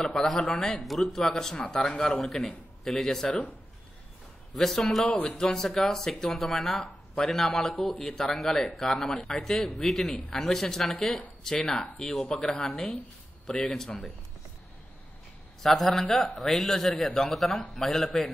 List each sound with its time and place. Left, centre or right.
0.0 s speech: centre
0.7 s speech: centre
4.6 s a man's voice: centre
5.1 s speech: left
5.4 s a man's voice: centre
13.8 s speech: centre
15.6 s a man's voice: centre